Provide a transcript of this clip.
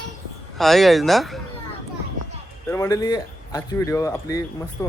Hi guys ना. तर मंडळी, आजची व्हिडिओ आपली मस्त.